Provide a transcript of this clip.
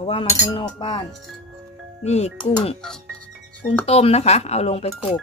ว่ามาข้างนอกบ้าน นี่กุ้งต้มนะคะ เอาลงไปโขลก